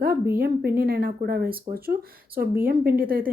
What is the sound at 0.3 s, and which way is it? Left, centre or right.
A woman's voice, right.